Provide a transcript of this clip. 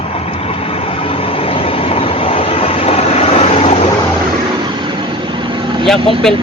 ยังคงเป็น